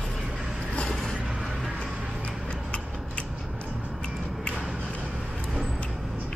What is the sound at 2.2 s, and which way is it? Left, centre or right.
Tick-tock, left.